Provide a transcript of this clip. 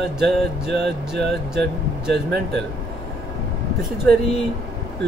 judgmental. This is very.